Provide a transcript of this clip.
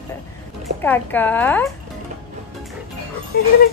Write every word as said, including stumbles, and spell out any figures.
काका।